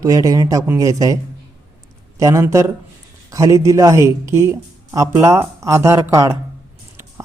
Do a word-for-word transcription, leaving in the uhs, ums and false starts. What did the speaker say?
तो या ठिकाणी टाकून घ्यायचा आहे. त्यानंतर खाली दिलं आहे की आपला आधार कार्ड.